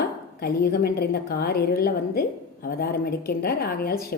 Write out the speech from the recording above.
கலியுகம் என்ற இந்த கார் இருளில் வந்து அவதாரம் எடுக்கின்றார். ஆகையால்.